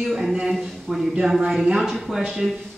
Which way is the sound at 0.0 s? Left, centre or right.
Centre.